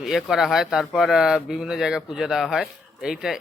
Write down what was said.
করা হয়, তারপর বিভিন্ন জায়গায় পুজো দেওয়া হয়। এইটা।